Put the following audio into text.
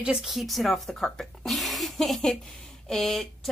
It just keeps it off the carpet. It